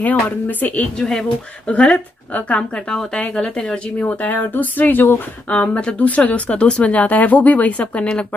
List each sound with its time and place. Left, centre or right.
0.0 s speech: left
0.9 s speech: centre
1.7 s speech: left
4.0 s speech: left
5.5 s speech: left